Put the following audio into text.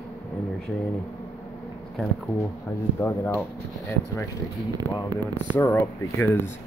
in your shanty. It's kind of cool. I just dug it out to add some extra heat while I'm doing syrup because